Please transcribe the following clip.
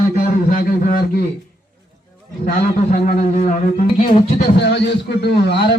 సహకరించిన వారికి శాలువతో సన్మానం చేయడం జరుగుతుంది. ఉచిత సేవ చేసుకుంటూ ఆర్ఎం.